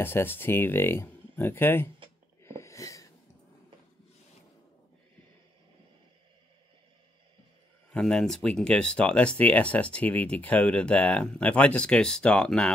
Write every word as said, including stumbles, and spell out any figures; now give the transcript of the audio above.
S S T V, okay? And then we can go start. That's the S S T V decoder there. Now if I just go start now,